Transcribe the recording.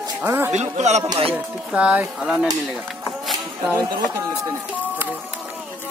Bilkul ala pamai. Tiktai. Ala nahi milega. Tiktai.